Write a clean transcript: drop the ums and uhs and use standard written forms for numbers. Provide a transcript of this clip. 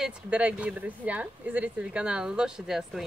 Дорогие друзья и зрители канала Лошади, ослы.